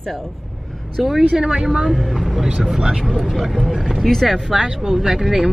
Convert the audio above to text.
So what were you saying about your mom? I used to have flash bulbs back in the day. You said flash bulbs back in the day. And